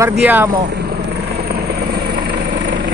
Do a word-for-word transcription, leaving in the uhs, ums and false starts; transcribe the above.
Guardiamo.